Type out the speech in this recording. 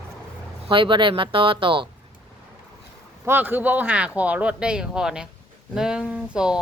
ค่อยบ่ได้มาต่อตอก พ่อคือบ่หาขอรถได้ขอเนี่ยหนึ่งสอง